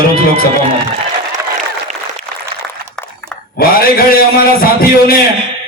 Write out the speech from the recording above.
ભરૂચ લોકસભામાં. વારે ઘડે અમારા સાથીઓને.